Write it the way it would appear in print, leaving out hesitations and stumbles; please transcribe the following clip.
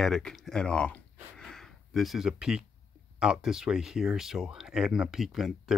Attic at all. This is a peak out this way here, so adding a peak vent there.